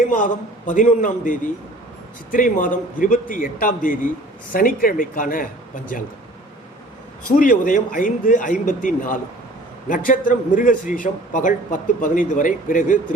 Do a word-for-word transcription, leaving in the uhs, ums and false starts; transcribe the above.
மே மாதம் பதினொன்றாம் தேதி, சித்திரை மாதம் இருபத்தி எட்டாம் தேதி சனிக்கிழமைக்கான பஞ்சாங்கம். சூரிய உதயம் ஐந்து ஐம்பத்தி நாலு. நட்சத்திரம் மிருகசிரீஷம் பகல் பத்து பதினைந்து வரை, பிறகு.